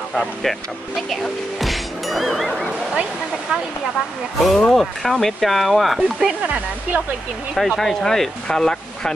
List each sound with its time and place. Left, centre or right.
0.1 s speech: centre
4.4 s speech: centre
6.1 s speech: right
7.5 s speech: centre